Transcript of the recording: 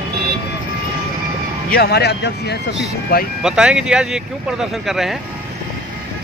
ये हमारे अध्यक्ष जी हैं शशि भाई। बताएंगे जी आज ये क्यों प्रदर्शन कर रहे हैं?